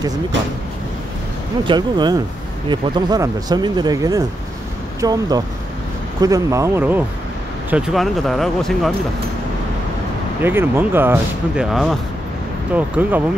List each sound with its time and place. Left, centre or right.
1.7 s speech: centre
10.4 s speech: centre